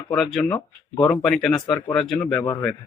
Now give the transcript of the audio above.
করার জন্য, গরম পানি ট্রান্সফার করার জন্য ব্যবহার হয়ে থাকে।